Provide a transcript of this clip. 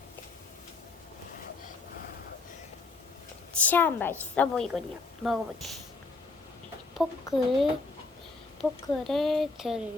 참 맛있어 보이군요. 먹어볼게요. 포크를.